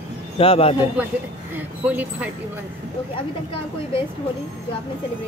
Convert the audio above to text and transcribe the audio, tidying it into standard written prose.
क्या बात है। होली पार्टी बस। ओके, अभी तक का कोई बेस्ट होली जो आपने सेलिब्रेट?